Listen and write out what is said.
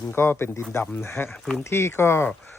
ก็เป็นดินดำนะฮะพื้นที่ก็